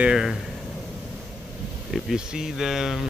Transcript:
There. If you see them.